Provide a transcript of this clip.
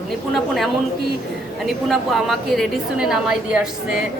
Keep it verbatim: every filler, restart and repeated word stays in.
নিপুণ আপু, এমনকি নিপুণ আপু আমাকে রেডিসনে নামাই দিয়ে আসছে।